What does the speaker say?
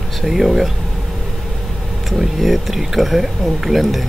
सही हो गया। तो ये तरीका है आउटलाइन देने।